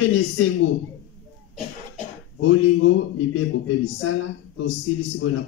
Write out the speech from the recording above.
Na esengo, bolingo, mibeko mpe misala, tosilisi boye na.